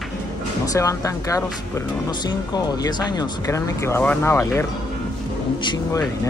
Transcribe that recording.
No se van tan caros, pero en unos 5 o 10 años, créanme que van a valer un chingo de dinero.